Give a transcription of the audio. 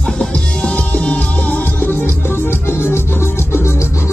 (no speech)